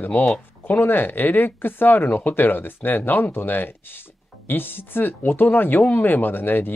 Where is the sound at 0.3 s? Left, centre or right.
Left.